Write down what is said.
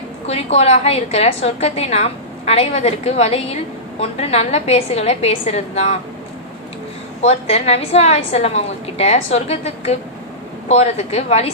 குறிக்கோளாக இருக்கிற சொர்க்கத்தை நாம் அடைவதற்கு வழியில் ஒன்று நல்ல பேசுகளை பேசுறது தான். ஒருத்தர் நபி ஸல்லல்லாஹு அலைஹி வஸல்லம் அவங்க கிட்ட சொர்க்கத்துக்கு போகிறதுக்கு வழி.